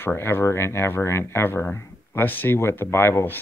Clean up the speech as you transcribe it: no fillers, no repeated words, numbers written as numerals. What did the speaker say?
Forever and ever and ever. Let's see what the Bible